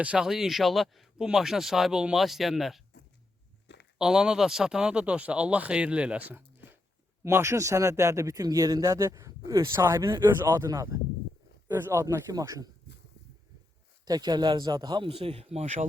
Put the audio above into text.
Saxlayın inşallah bu maşına sahib olmağı istəyənlər. Alana da, satana da dostlar, Allah xeyirli eləsin. Maşın sənədləri də bütün yerindədir. Sahibinin öz adınadır. Öz adınakı maşın. Təkərləri zadı hamısı maşallah.